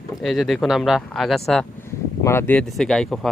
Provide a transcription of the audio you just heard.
এই যে দেখুন, আমরা আগাছা মারা দিয়ে দিছি গাইকোফা।